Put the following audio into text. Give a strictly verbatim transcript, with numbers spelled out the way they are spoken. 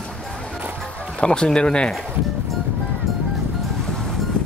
楽しんでるね。